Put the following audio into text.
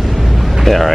Yeah, all right.